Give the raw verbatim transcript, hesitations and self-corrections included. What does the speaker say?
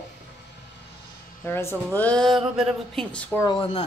There is a little bit of a pink swirl in the